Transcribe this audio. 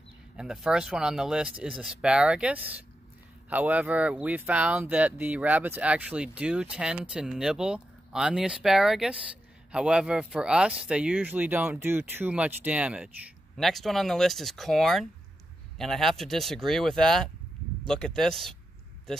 And the first one on the list is asparagus. However, we found that the rabbits actually do tend to nibble on the asparagus. However, for us, they usually don't do too much damage. Next one on the list is corn, and I have to disagree with that. Look at this. This